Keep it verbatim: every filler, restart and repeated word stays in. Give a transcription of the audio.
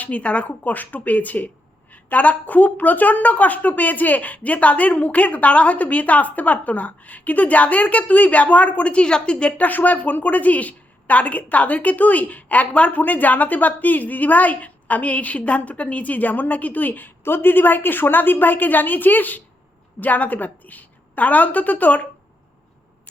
তারা খুব কষ্ট পেয়েছে, তারা খুব প্রচণ্ড কষ্ট পেয়েছে যে তাদের মুখের, তারা হয়তো বিয়েতে আসতে পারতো না, কিন্তু যাদেরকে তুই ব্যবহার করেছিস, রাত্রি দেড়টার সময় ফোন করেছিস, তাদেরকে তাদেরকে তুই একবার ফোনে জানাতে পারতিস, দিদিভাই আমি এই সিদ্ধান্তটা নিয়েছি, যেমন নাকি তুই তোর দিদিভাইকে সোনাদীপ ভাইকে জানিয়েছিস, জানাতে পারতিস। তারা অন্তত তোর।